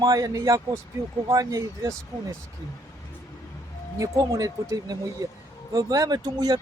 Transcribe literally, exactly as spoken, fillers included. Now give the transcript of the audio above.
Ніякого спілкування і зв'язку ні з ким. Нікому не потрібні мої проблеми, тому я.